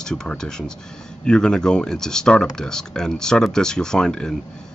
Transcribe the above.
Two partitions, you're going to go into Startup Disk, and Startup Disk you'll find in